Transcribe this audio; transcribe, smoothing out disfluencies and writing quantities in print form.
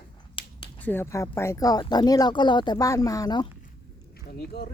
เสือพาไปก็ตอนนี้เราก็รอแต่บ้านมาเนาะ ตอนนี้ก็